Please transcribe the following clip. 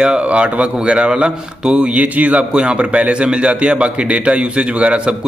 Art work वगैरह वाला, तो ये चीज आपको यहाँ पर पहले से मिल जाती है। बाकी डेटा यूसेज वगैरह सब कुछ।